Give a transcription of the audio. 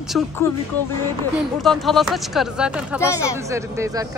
Çok komik oluyor Elif. Buradan Talas'a çıkarız. Zaten Talas yolu üzerindeyiz arkadaşlar.